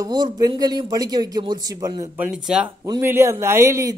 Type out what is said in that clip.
ஊர் பெண்களையும் படிக்க வைக்க முயற்சி பண்ணிச்சா. உண்மையிலேயே அந்த அயலி.